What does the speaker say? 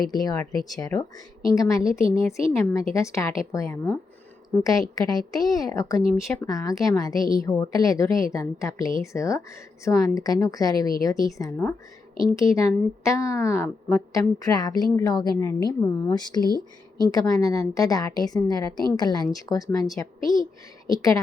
Idli order ఇచ్చారు. ఇంకా మళ్ళీ తినేసి నెమ్మదిగా స్టార్ట్ అయిపోయాము. ఇంకా ఇక్కడైతే ఒక నిమిషం ఆగాము. అదే ఈ హోటల్ ఎదురే ఇదంతా ప్లేస్. సో అందుకని ఒకసారి వీడియో తీశాను. ఇంక ఇదంతా మొత్తం ట్రావెలింగ్ వ్లాగేనండి మోస్ట్లీ. ఇంకా మనదంతా దాటేసిన తర్వాత ఇంకా లంచ్ కోసం అని చెప్పి ఇక్కడ.